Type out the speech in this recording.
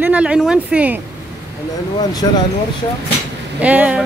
لنا العنوان فين؟ العنوان شارع الورشة.